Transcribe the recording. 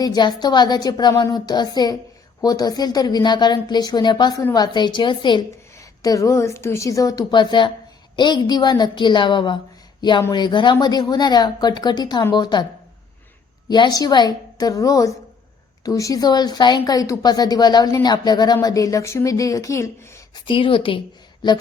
जास्त वादाचे प्रमाण होत असेल तर विनाकारण क्लेश होण्यापासून वाचायचे असेल तर रोज तुळशीजवळ तुपाचा एक दिवा नक्की लावावा. यामुळे घरामध्ये होणाऱ्या कटकटी थांबवतात. याशिवाय तर रोज तुळशीजवळ सायंकाळी तुपाचा दिवा लावल्याने आपल्या घरामध्ये लक्ष्मी देखील स्थिर होते.